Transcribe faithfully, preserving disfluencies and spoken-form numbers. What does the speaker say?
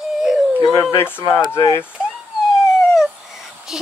Give her a big smile, Jace.